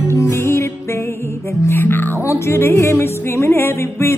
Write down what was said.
You need it, baby. I want you to hear me screaming heavy breathing.